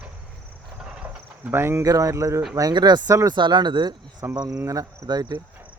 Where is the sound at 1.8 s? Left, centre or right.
Right.